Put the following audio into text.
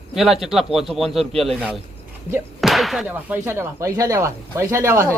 પેલા કેટલા 500 500 રૂપિયા લઈને આવે. જે પૈસા લેવા, પૈસા લેવા, પૈસા લેવા છે, પૈસા લેવા છે.